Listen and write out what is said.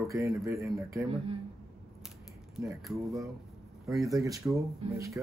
Okay, in the camera? Mm-hmm. Isn't that cool though? Don't you think it's cool? Mm-hmm.